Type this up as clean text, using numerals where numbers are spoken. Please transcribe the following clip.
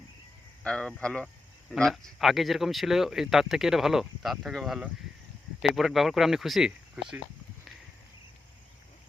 ভালো। মানে গাছ। আগে যেরকম ছিল তার থেকে এটা ভালো? তার থেকে ভালো। এই প্রোডাক্ট ব্যবহার করে আপনি খুশি? খুশি।